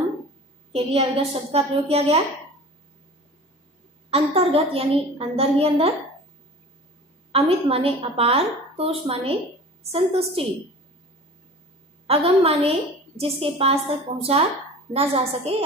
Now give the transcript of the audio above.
के लिए अविगत शब्द का प्रयोग किया गया। अंतर्गत यानी अंदर ही अंदर, अमित माने अपार, तोष माने संतुष्टि, अगम माने जिसके पास तक पहुंचा न जा सके।